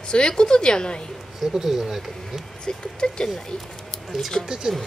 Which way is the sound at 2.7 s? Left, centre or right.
Left.